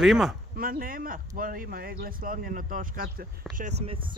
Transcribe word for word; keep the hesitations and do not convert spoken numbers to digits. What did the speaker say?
Ima? Ma nema, ima egle slomljeno to škat šest meseci.